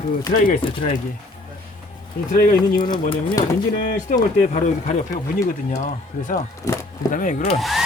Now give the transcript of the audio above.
그 드라이기가 있어요. 드라이기. 이 드라이기가 있는 이유는 뭐냐면요, 엔진을 시동을 때 바로 여기 바로 옆에가 문이거든요. 그래서 그 다음에 이거를